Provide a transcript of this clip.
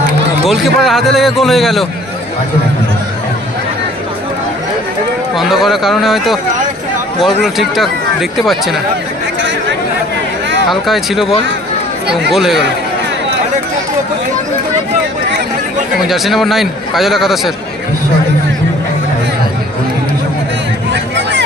গোলকিপারের হাতে লেগে গোল হয়ে গেল। অন্ধকারের কারণে হয়তো বলগুলো ঠিকঠাক দেখতে পাচ্ছে না, হালকাই ছিল বল এবং গোল হয়ে গেল। এবং জার্সি নম্বর 9 কাজল একাদশের।